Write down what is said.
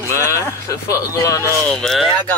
Man. What the fuck going on, man?